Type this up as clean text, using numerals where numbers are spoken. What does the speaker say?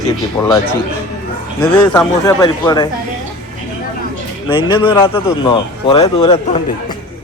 എത്തി പൊള്ളാച്ചി. നിങ്ങക്ക് സമൂസ പരിപ്പുവട നെഞ്ഞ് നീറാത്ത തിന്നോ, കൊറേ ദൂരം എത്താണ്ട്.